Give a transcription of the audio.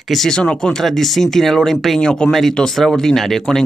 che si sono contraddistinti nel loro impegno con merito straordinario e con